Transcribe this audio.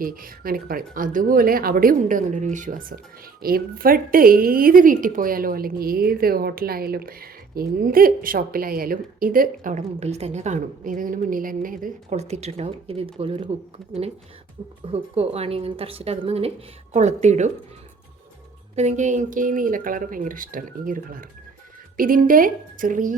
അങ്ങനെയൊക്കെ പറയും. അതുപോലെ അവിടെയും ഉണ്ട് അങ്ങനെ ഒരു വിശ്വാസം. എവിടെ ഏത് വീട്ടിൽ പോയാലോ അല്ലെങ്കിൽ ഏത് ഹോട്ടലായാലും എന്ത് ഷോപ്പിലായാലും ഇത് അവിടെ മുമ്പിൽ തന്നെ കാണും. ഇതിങ്ങനെ മുന്നിൽ തന്നെ ഇത് കൊളുത്തിട്ടുണ്ടാവും. ഇത് ഇതുപോലെ ഒരു ഹുക്ക് ഇങ്ങനെ ഹുക്കോ ആണെങ്കിൽ ഇങ്ങനെ തറച്ചിട്ട് അതും ഇങ്ങനെ കൊളുത്തിടും. അപ്പോൾ എനിക്ക് ഈ നീല കളർ ഭയങ്കര ഇഷ്ടമാണ്, ഈ ഒരു കളർ. ഇതിന്റെ ചെറിയ.